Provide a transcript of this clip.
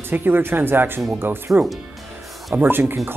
Particular transaction will go through. A merchant can